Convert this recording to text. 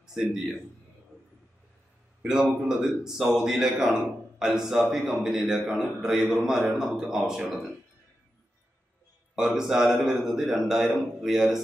Send ചെയ്യാം. പിന്നെ നമുക്കുള്ളത് സൗദിയിലേക്കാണ്, അൽസാഫി കമ്പനിയിലേക്കാണ്. ഡ്രൈവർമാരാണ് നമുക്ക് ആവശ്യമുള്ളത്. അവർക്ക് സാലറി വരുന്നത് 2000 റിയാൽ.